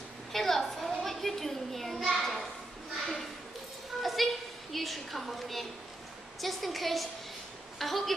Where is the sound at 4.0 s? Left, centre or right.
Centre.